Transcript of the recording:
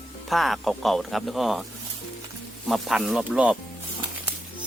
ผ้าเก่าๆนะครับ แล้วก็ มาพันรอบๆ